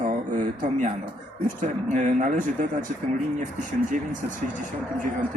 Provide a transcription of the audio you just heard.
To miano. Jeszcze należy dodać, że tę linię w 1969